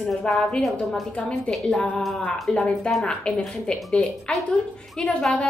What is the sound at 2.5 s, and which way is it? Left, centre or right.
Speech, centre.